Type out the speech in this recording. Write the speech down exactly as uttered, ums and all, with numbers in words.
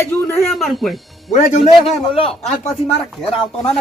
જેવું નહીં અમારું કોઈ. બોલે જવું નહીં. બોલો. આજ પછી મારા ઘેર આવતો ના.